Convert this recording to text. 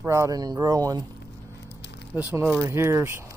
Sprouting and growing. This one over here's